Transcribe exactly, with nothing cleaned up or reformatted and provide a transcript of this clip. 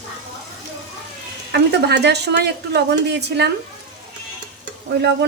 আমি তো ভাজার সময় একটু লবণ দিয়েছিলাম, ওই লবণ।